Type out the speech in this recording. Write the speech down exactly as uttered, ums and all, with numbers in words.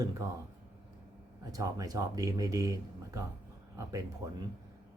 ก็ ชอบไม่ชอบดีไม่ดีมันก็เป็นผล